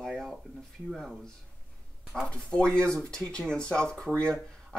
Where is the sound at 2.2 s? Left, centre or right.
Centre.